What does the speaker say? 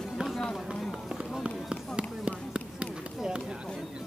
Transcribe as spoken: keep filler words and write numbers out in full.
Yeah.